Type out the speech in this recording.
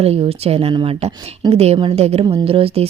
Use చేయను అనమాట. ఇంక దేవుని దగ్గర ముందు రోజు.